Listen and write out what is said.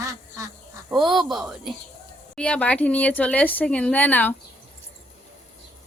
ও বাবারে, প্রিয়া বাটি নিয়ে চলে এসছে কিন্তু, নাও।